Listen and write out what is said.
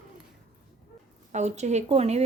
आऊचे हे कोणे.